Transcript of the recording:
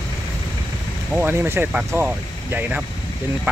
โอ้อันนี้ไม่ใช่ปากท่อใหญ่นะครับ เป็นปาก